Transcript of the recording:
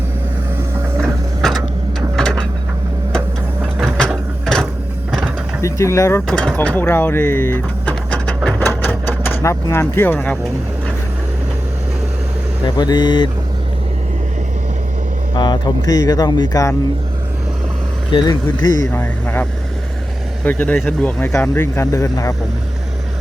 จริงๆ แล้วรถขุดของพวกเรานี่ นับงานเที่ยวนะครับผม แต่พอดี ถมที่ก็ต้องมีการ เคลียร์เรื่องพื้นที่หน่อยนะครับ เพื่อจะได้สะดวกในการวิ่งการเดินนะครับผม